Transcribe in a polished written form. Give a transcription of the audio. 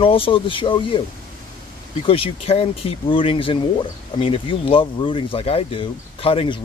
Also to show you, because you can keep rootings in water. I mean, if you love rootings like I do, cuttings